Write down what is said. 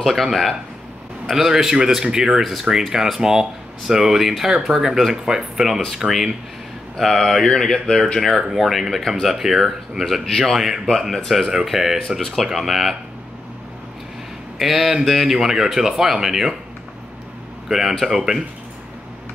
Click on that. Another issue with this computer is the screen's kind of small, so the entire program doesn't quite fit on the screen. You're gonna get their generic warning that comes up here, and there's a giant button that says OK, so just click on that. And then you wanna go to the File menu, go down to Open.